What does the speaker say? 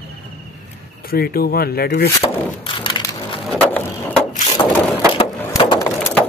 3, 2, 1, let it rip.